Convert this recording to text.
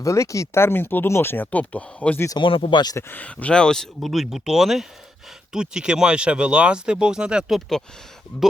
Великий термін плодоношення. Тобто, ось дивіться, можна побачити, вже ось будуть бутони. Тут тільки мають ще вилазити, Бог знаде. Тобто,